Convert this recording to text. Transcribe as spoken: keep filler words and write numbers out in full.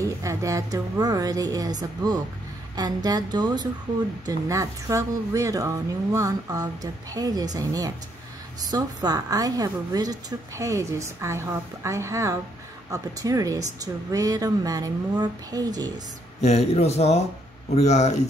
Uh, that the world is a book, and that those who do not travel read only one of the pages in it. So far, I have read two pages. I hope I have opportunities to read many more pages. 예, 이로써 우리가.